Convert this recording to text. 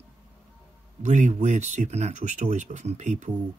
Really weird supernatural stories, but from people